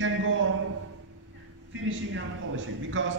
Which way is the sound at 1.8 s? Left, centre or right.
Right.